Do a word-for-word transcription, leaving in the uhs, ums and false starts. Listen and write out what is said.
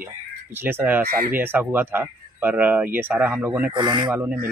पिछले साल भी ऐसा हुआ था, पर ये सारा हम लोगों ने कॉलोनी वालों ने मिल।